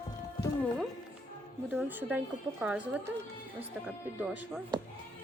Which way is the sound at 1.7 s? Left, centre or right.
Centre.